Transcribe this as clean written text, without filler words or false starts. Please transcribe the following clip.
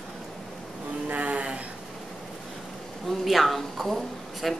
Un bianco, sempre.